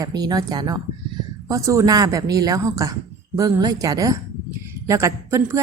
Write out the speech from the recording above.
บนี้เนาะจ้ะเนาะ พอสู้หน้าแบบนี้แล้วเฮาก็เบิ่งเลยจ้ะเด้อ แล้วก็เพื่อนๆ